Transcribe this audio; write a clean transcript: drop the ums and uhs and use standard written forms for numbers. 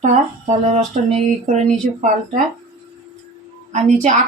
ফলের রসটা নিয়ে করে নিয়েছি ফলটা। আর নিচে।